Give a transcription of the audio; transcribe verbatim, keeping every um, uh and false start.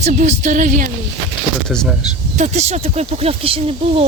Це був здоровенний. Куди ти знаєш? Та ти що, такої покльовки ще не було.